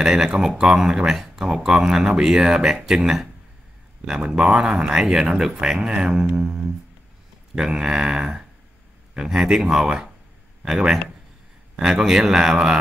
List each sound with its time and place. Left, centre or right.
0.0 s speech: centre